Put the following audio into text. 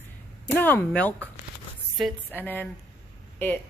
You know how milk sits and then it